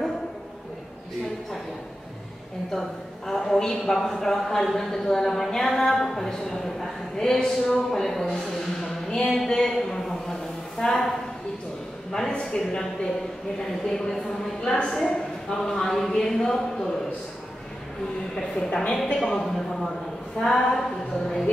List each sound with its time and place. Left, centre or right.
2.7 s a man's voice: centre
8.8 s a sound: centre
10.8 s a woman's voice: centre
18.3 s speech: centre